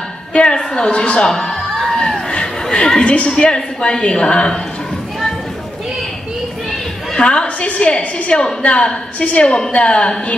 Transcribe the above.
第二次的我举手，已经是第二次观影了啊。好，谢谢，谢谢我们的影。